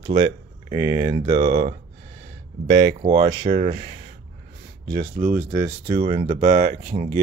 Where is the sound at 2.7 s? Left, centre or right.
Right.